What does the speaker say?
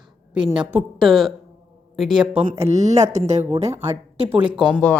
പിന്നെ പുട്ട്, ഇടിയപ്പം എല്ലാത്തിന്റെ കൂടെ അടിപൊളി കോംബോ.